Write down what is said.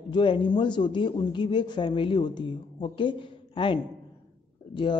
जो एनिमल्स होती है उनकी भी एक फैमिली होती है। Okay, and.